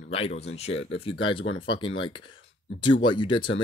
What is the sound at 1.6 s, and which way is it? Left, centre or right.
Speech, centre.